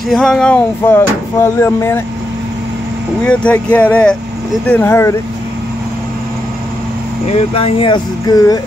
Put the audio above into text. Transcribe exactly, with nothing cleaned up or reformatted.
She hung on for, for a little minute. We'll take care of that. It didn't hurt it. Everything else is good.